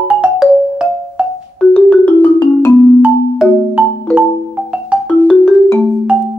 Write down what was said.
(no speech)